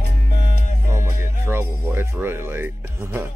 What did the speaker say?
I'm gonna get in trouble, boy. It's really late.